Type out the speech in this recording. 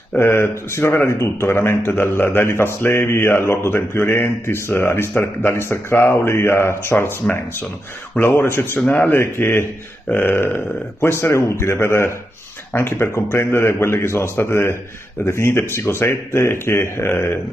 Si troverà di tutto veramente, da Eliphas Levi all'Ordo Templi Orientis, da Aleister Crowley a Charles Manson. Un lavoro eccezionale che può essere utile anche per comprendere quelle che sono state definite psicosette e che